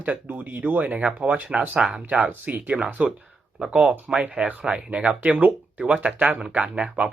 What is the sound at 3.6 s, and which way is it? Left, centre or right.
Speech, centre.